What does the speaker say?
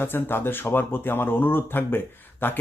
আছেন তাদের সবার প্রতি আমার অনুরোধ থাকবে, তাকে।